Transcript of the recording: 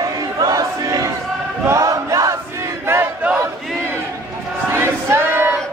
Καμιά συμμετοχή στις.